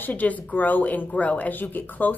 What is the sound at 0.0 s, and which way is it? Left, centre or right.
A woman's voice, left.